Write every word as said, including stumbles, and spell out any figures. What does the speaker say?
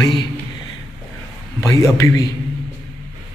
भाई भाई अभी भी।